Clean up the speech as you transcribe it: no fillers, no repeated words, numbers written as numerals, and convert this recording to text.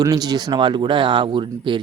ఊరు నుంచి చూసిన వాళ్ళు కూడా ఆ ఊరి పేరు.